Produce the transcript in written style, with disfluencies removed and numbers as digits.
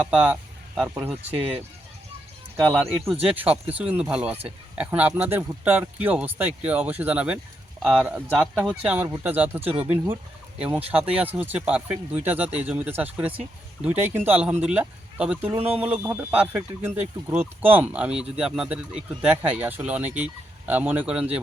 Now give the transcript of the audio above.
পাতা, তারপরে হচ্ছে colour, A to Z সব কিছু কিন্তু ভালো আছে। এখন আপনাদের ভুট্টার কি অবস্থা একটু অবশ্যই জানাবেন। আর জাতটা হচ্ছে, আমার ভুট্টা জাত হচ্ছে রবিনহুড এবং সাথেই আছে হচ্ছে পারফেক্ট। দুইটা জাত এই জমিতে চাষ করেছি, দুইটাই কিন্তু আলহামদুলিল্লাহ। তবে তুলনামূলকভাবে পারফেক্টের কিন্তু একটু গ্রোথ কম। আমি যদি আপনাদের একটু দেখাই, আসলে অনেকেই মনে করেন যে।